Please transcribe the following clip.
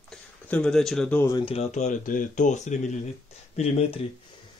Putem vedea cele două ventilatoare de 200 de milimetri.